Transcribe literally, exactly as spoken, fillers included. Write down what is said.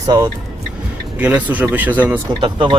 Od G L S-u, żeby się ze mną skontaktować.